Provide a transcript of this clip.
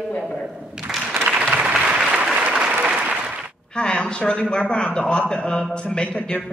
Weber. Hi, I'm Shirley Weber. I'm the author of To Make a Difference.